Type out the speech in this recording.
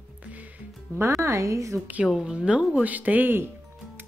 Mas o que eu não gostei